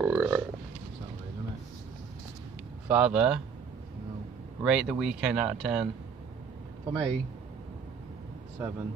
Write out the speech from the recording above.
It's that way, isn't it? Father, No. Rate the weekend out of 10. For me, 7.